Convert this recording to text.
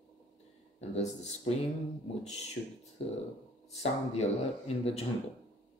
And that's the scream which should sound the alert in the jungle.